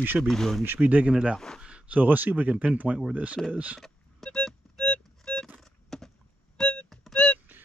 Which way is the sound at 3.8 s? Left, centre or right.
Centre.